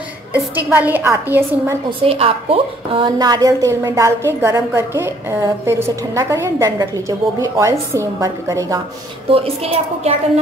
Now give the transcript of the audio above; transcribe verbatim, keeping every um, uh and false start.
Stick वाली आती है सिनेमन, उसे आपको नारियल तेल में डाल के गर्म करके फिर उसे ठंडा करिए, then रख लीजिए, वो भी oil same work करेगा। तो इसके लिए आपको क्या करना।